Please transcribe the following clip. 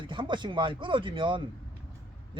이렇게 한 번씩만 끊어주면.